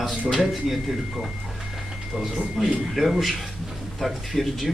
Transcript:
Nastoletnie tylko. To zróbmy jubileusz, tak twierdził.